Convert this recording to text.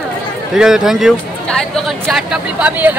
ঠিক আছে, thank you. চায়ের দোকান চারটা পাবি।